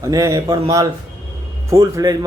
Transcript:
અને એ પણ માલ ફૂલ ફ્લેજમાં.